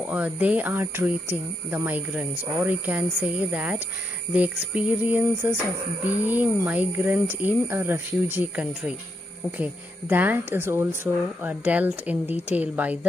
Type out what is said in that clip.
they are treating the migrants, or you can say that the experiences of being migrant in a refugee country. Okay, that is also dealt in detail by the